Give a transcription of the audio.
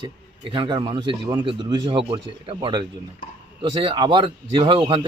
এখানকার মানুষের জীবনকে দুর্বিষহ করছে, এটা বর্ডারের জন্য। তো সে আবার যেভাবে ওখান থেকে।